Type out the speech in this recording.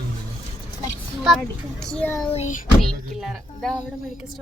Pain killer ഇതാ അവിടെ medical.